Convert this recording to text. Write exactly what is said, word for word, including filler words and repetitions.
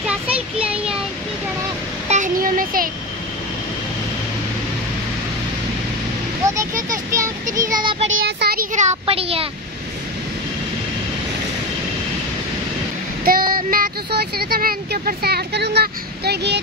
कैसे निकले आई हैं इनकी जड़ें टहनियों में से। वो देखिए कश्तियाँ कितनी ज़्यादा पड़ी है, सारी खराब पड़ी है। तो मैं तो सोच रहा था मैं इनके ऊपर सैर करूँगा, तो ये।